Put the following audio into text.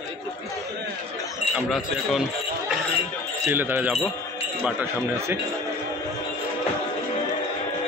আমরা আছি এখন শ্রীলেদারে যাব, বাটার সামনে আছি।